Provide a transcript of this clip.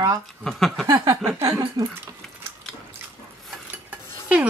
啊。这个。